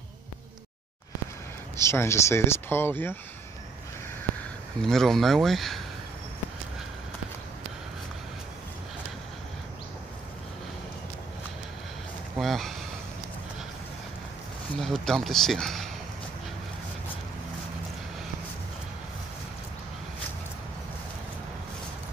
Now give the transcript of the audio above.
Strange to see this pile here in the middle of nowhere. Wow. I wonder who dumped this here.